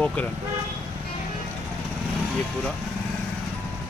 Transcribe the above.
पोखरण ये पूरा।